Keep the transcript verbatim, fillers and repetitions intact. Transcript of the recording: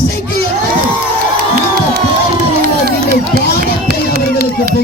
என்பது இந்த தேர்தலில் நீங்கள் பாடத்தை அவர்களுக்கு.